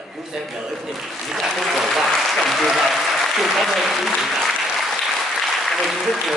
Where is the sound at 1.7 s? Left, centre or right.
Centre.